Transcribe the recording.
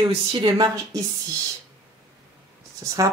Aussi les marges ici. Ce sera